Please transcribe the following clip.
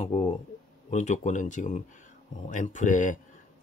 하고 오른쪽 거는 지금 앰플에.